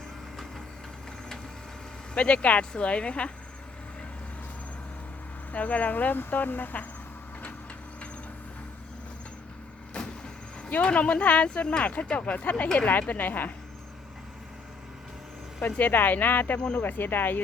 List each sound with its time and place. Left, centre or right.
2.1 s speech: left
5.5 s speech: left
10.7 s speech: left
15.6 s speech: left
16.6 s speech: centre
16.8 s speech: left